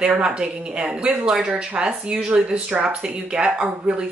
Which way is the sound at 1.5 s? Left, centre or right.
Right.